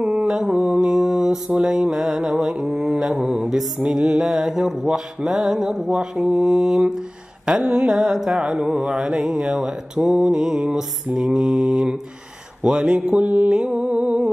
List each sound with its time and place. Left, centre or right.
0.0 s mantra: centre
13.1 s mantra: right
13.5 s mantra: centre